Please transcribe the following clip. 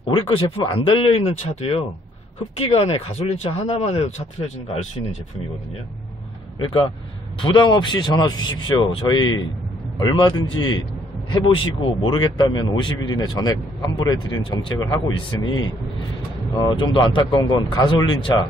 우리 거 제품 안 달려있는 차도요, 흡기관에 가솔린차 하나만 해도 차 틀려지는 거 알 수 있는 제품이거든요. 그러니까 부담 없이 전화 주십시오. 저희 얼마든지 해보시고 모르겠다면 50일 이내 전액 환불해 드리는 정책을 하고 있으니, 좀 더 안타까운 건 가솔린차.